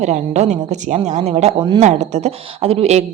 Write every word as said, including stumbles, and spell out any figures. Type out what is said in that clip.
രണ്ടോ നിങ്ങൾക്ക് ചെയ്യാം. ഞാനിവിടെ ഒന്നെടുത്തത്. അതൊരു എഗ്.